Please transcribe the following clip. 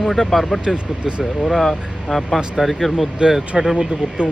সময়টা বারবার চেঞ্জ করতেছে ওরা। 5 তারিখের মধ্যে 6টার মধ্যে করতে।